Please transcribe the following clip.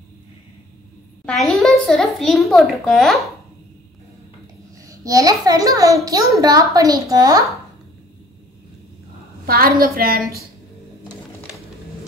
அனிமல்ஸோட film போட்டிருக்கோம். எலஃபண்டும் மங்கியும் draw பண்ணியிருக்கோம். பாருங்க ஃப்ரெண்ட்ஸ்.